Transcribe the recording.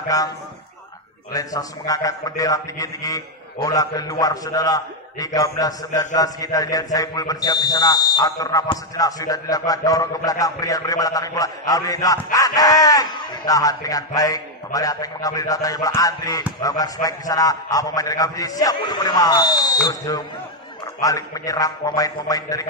Belakang Lensas mengangkat bendera tinggi-tinggi, bola keluar saudara. 13-19 kita lihat Saiful bersiap di sana, atur napas sejenak sudah dilakukan, dorong ke belakang, Brian menerima datang bola, Abdindra Ateng ditahan dengan baik, kembali Ateng mengambil datang bola, Andri melakukan spike di sana, pemain dari KFC siap untuk menerima, Dudung berbalik menyerang pemain-pemain dari.